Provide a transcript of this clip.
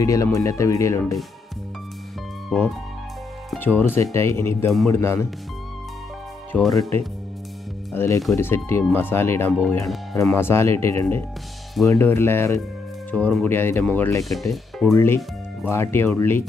വീഡിയോയിലും മുന്നത്തെ വീഡിയോയിലുണ്ട്. അപ്പോൾ ചോറ് സെറ്റായി. ഇനി ദമ്മിടുന്നതാണ്. ചോറിട്ട് അതിലേക്ക് ഒരു സെറ്റ് മസാല ഇടാൻ പോവുകയാണ്. അങ്ങനെ മസാല ഇട്ടിട്ടുണ്ട്. വീണ്ടും ഒരു ലെയർ ചോറും കൂടി അതിന്റെ മുകളിലേക്കിട്ട് ഉള്ളി, വാട്ടിയ ഉള്ളി.